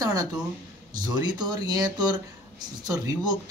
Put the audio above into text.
जाणा तूं, जरी तर हें तर रिवोक.